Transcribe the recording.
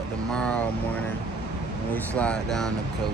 Tomorrow morning when we slide down to